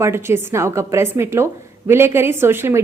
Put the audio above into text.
ఏర్పాటు చేసిన ఒక ప్రెస్ మీట్లో విలేకరి సోషల్.